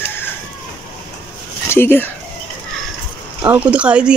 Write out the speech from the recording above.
ठीक है, आपको दिखाई दिया।